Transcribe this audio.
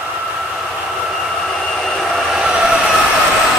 (no speech)